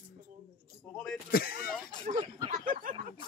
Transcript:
Povolit trošku, jo.